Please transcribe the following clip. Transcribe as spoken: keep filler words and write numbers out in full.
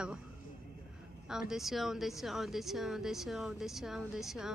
अब आउँदैछु आउँदैछु आउँदैछु आउँदैछु आउँदैछु आउँदैछु।